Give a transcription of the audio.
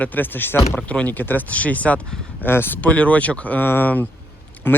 360, парктроніки 360, спойлерочок.